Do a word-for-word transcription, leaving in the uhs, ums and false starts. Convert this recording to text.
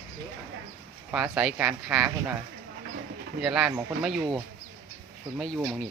ฟ้าใสการค้าคนน่ะ มีแต่ร้านของคนมาอยู่ คนมาอยู่หมองนี้